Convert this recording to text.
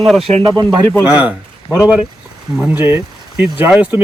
शेंडा पण भारी पळतो. बरोबर आहे. म्हणजे की ज्यावेळेस तुम्ही.